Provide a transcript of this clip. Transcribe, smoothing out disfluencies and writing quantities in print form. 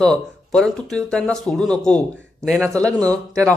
परंतु तू त्यांना सोडू नको. नैनाचं लग्न त्या.